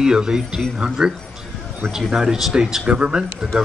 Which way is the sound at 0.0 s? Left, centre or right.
Centre.